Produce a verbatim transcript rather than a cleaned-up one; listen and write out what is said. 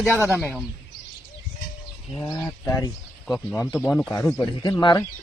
જ્યાં તમે આમ. યાર, તારી કોક નામ તો બોનું કાઢવું જ પડશે કે મારે.